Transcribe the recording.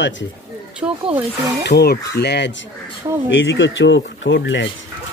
আছে, চোখও হয়েছে, ঠোঁট, লেজ, এইদিকে চোখ, ঠোঁট, লেজ।